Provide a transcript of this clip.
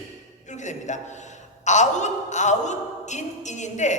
이렇게 됩니다. Out, out, in, in인데.